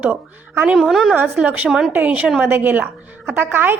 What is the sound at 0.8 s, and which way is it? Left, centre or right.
Speech, centre.